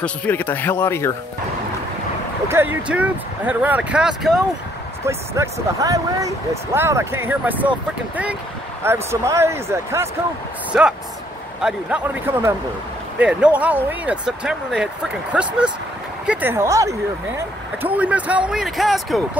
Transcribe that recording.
Christmas. We gotta get the hell out of here. Okay, YouTube, I head around to Costco. This place is next to the highway. It's loud. I can't hear myself freaking think. I've surmised that Costco sucks. I do not want to become a member. They had no Halloween in September. They had freaking Christmas. Get the hell out of here, man. I totally missed Halloween at Costco.